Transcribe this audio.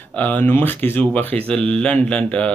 نو مخکې زه وبخښئ، زه لنډ لنډ.